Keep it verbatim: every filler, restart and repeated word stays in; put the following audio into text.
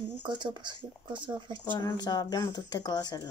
Cosa posso, cosa facciamo? Poi non so, abbiamo tutte cose là.